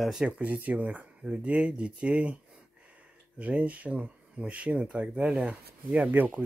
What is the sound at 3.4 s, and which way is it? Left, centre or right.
Speech, right.